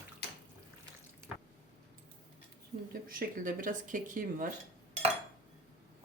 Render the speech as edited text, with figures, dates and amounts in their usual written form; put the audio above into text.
Şimdi bu şekilde biraz kekiğim var.